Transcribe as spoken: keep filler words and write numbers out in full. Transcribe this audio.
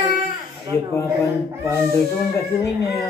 Jo, pa, pa, pa ndërtuar nga fillimi.